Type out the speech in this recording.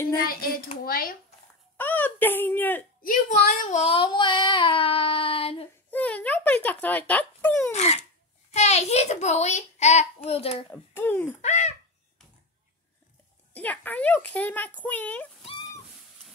Is that a toy? Oh, dang it. You won the wrong one. Hey, nobody talks like that. Boom. Hey, he's a bully. Wilder. Boom. Yeah, are you okay, my queen?